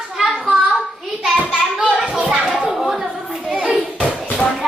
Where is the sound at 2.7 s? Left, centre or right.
Centre.